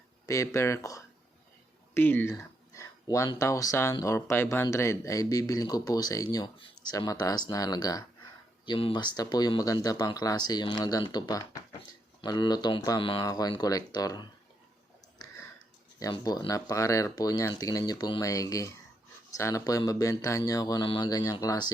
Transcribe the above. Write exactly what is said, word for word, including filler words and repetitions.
Paper pill, one thousand or five hundred ay bibilhin ko po sa inyo sa mataas na halaga. Yung basta po yung maganda pang klase, yung mga ganto pa, malulutong pa mga coin collector. Yan po, napaka-rare po niyan. Tingnan nyo pong maigi. Sana po ay mabentahan nyo ako ng mga ganyang klase.